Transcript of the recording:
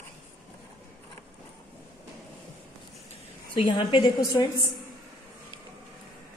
तो यहाँ पे देखो स्टूडेंट्स।